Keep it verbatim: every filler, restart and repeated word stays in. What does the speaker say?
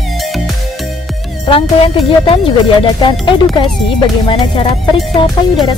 Rangkaian kegiatan juga diadakan edukasi bagaimana cara periksa payudara.